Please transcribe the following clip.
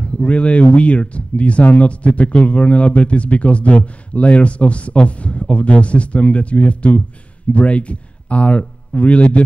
Really weird. These are not typical vulnerabilities because the layers of the system that you have to break are really